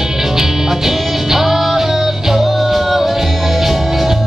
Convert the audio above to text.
I keep calling for you.